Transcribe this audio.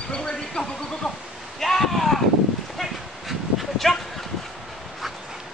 Go, ready, go, go, go, go, go. Yeah! Hey, jump.